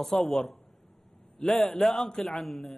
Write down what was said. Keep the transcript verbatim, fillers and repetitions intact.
تصور، لا لا أنقل عن.